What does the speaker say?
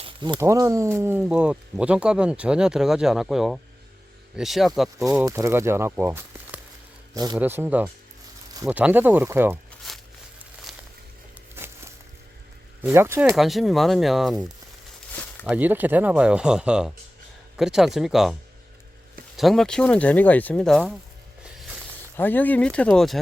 뭐 돈은 뭐 모종값은 전혀 들어가지 않았고요. 씨앗값도 들어가지 않았고, 네, 그렇습니다. 뭐 잔대도 그렇고요. 약초에 관심이 많으면 이렇게 되나 봐요. 그렇지 않습니까? 정말 키우는 재미가 있습니다. 여기 밑에도.